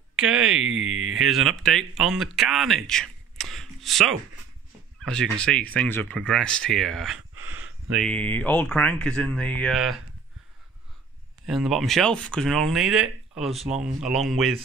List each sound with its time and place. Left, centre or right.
0.1 s speech: centre
0.7 s speech: right
1.1 s speech: centre
7.2 s a sound: right
7.9 s speech: centre
11.4 s speech: centre